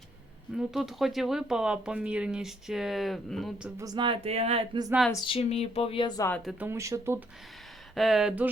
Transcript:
Ну, тут хоч і випала помірність, ну, ви знаєте, я навіть не знаю, з чим її пов'язати, тому що тут дуже.